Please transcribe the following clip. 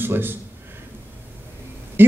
Useless.